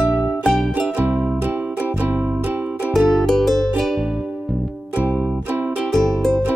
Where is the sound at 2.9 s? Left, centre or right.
Centre.